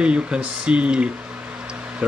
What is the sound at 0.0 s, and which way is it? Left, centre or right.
Speech, right.